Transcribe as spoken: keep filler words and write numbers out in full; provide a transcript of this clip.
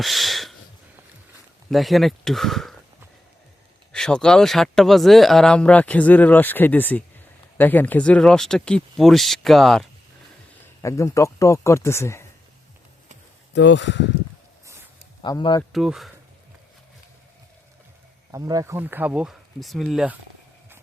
দেখেন একটু, সকাল সাতটা বাজে আর আমরা খেজুরের রস খাইতেছি। দেখেন খেজুরের রসটা কি পরিষ্কার, একদম টক টক করতেছে। তো আমরা একটু আমরা এখন খাবো, বিসমিল্লাহ।